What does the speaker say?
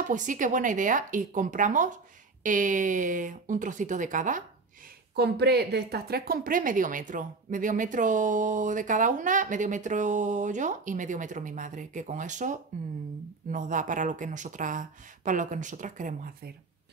Pues sí, qué buena idea. Y compramos un trocito de cada. Compré, de estas tres compré medio metro. Medio metro de cada una, medio metro yo y medio metro mi madre, que con eso nos da para lo que nosotras queremos hacer.